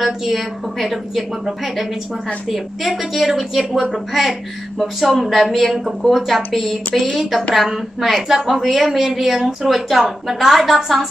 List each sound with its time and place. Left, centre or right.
0.0 s speech: centre
2.5 s speech: centre